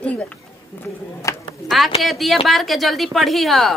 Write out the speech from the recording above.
ठीक बा। आके दिया बार के जल्दी पढ़ी ह।